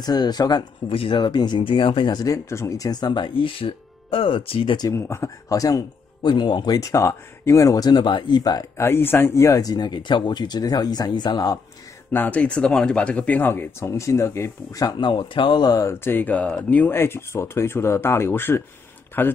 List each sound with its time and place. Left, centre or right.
0.0 s speech: left
2.2 s speech: left
2.9 s speech: left
4.9 s speech: left
6.2 s speech: left
6.8 s speech: left
8.7 s speech: left
9.6 s speech: left
12.1 s speech: left
14.8 s speech: left
15.0 s speech: left
15.9 s speech: left